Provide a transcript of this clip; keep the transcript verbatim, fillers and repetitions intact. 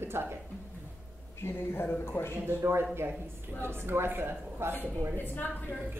Pawtucket. Gina, you had other questions? In the north, yeah, he's Well, just north uh, across the border. It's not clear.